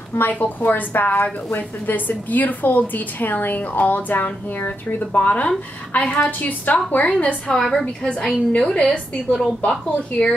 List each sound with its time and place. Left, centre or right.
0.3 s a woman's voice: left
7.5 s a woman's voice: centre
8.5 s a woman's voice: left